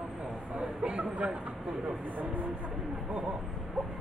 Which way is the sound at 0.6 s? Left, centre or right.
Centre.